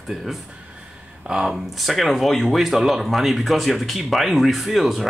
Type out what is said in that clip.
Second of all, you waste a lot of money because you have to keep buying refills,